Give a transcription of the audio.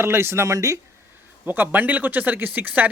ఇస్తున్నామండి. ఒక బండిల్కి వచ్చేసరికి 6 శారీస్.